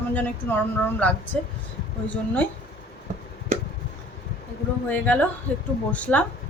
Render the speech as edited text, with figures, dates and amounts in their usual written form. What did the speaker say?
কেমন যেন একটু নরম নরম লাগছে, ওই জন্যই। এগুলো হয়ে গেল, একটু বসলাম।